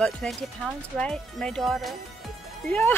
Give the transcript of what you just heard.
About 20 pounds, right, my daughter? Yeah.